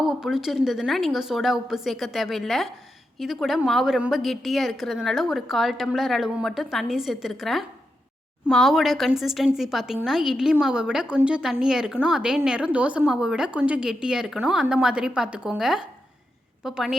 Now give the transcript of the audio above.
மாவு புளிச்சிருந்ததுன்னா நீங்கள் சோடா உப்பு சேர்க்க தேவையில்லை. இது கூட மாவு ரொம்ப கெட்டியாக இருக்கிறதுனால ஒரு 1/4 டம்ளர் அளவு மட்டும் தண்ணி சேர்த்துருக்குறேன். மாவோட கன்சிஸ்டன்சி பார்த்திங்கன்னா இட்லி மாவை விட கொஞ்சம் தண்ணியாக இருக்கணும். அதே நேரம் தோசை மாவை விட கொஞ்சம் கெட்டியாக இருக்கணும். அந்த மாதிரி பார்த்துக்கோங்க. இப்போ